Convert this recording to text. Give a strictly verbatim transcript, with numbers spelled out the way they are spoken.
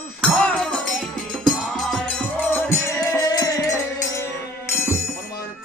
Hanuman.